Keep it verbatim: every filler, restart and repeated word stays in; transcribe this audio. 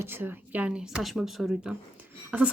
Açığı. Yani saçma bir soruydu. Aslında.